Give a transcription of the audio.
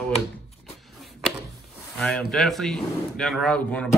I am definitely down the road going to